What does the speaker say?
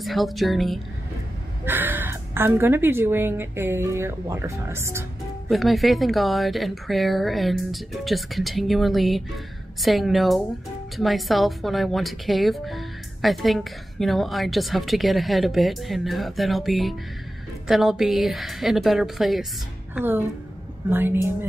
Health journey. I'm going to be doing a water fast. With my faith in God and prayer and just continually saying no to myself when I want to cave, I think, you know, I just have to get ahead a bit, and then I'll be in a better place. Hello, my name